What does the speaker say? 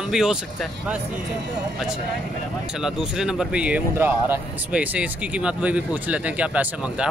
भी हो सकता है। बस। अच्छा चलो, दूसरे नंबर पे ये मुंदरा आ रहा है, इस भाई से इसकी कीमत भी पूछ लेते हैं क्या पैसे मांगता है।